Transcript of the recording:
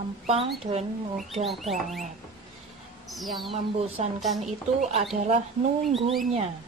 Gampang dan mudah banget. Yang membosankan itu adalah nunggunya.